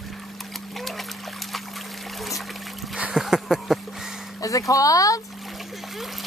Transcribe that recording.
Is it cold?